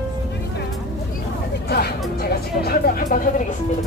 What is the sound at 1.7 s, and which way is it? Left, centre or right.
Music, left.